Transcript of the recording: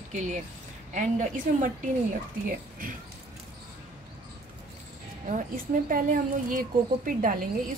के लिए। एंड इसमें मट्टी नहीं लगती है। इसमें पहले हम लोग ये कोकोपीट डालेंगे।